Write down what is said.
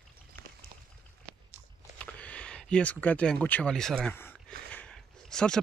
ये इसको कहते हैं गुच्छे वाली सराय। सबसे।